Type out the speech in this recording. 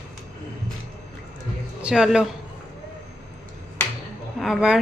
চলো আবার।